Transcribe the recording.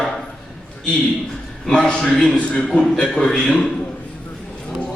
І нашої Вінницької КУП «Ековін».